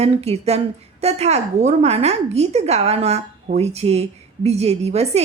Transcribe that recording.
કીર્તન તથા ગોરમાના ગીત ગાવાના હોય છે. બીજે દિવસે.